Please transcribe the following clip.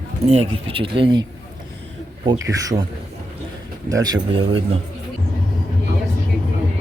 Ніяких впечатлень поки що. Дальше буде видно.